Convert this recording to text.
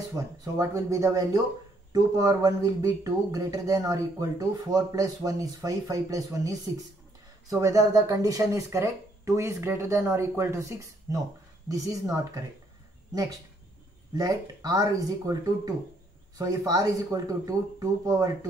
1. So what will be the value? 2 power 1 will be 2 greater than or equal to 4 plus 1 is 5, 5 plus 1 is 6. So whether the condition is correct, 2 is greater than or equal to 6? No, this is not correct. Next, let r is equal to 2. So if r is equal to 2, 2 power 2.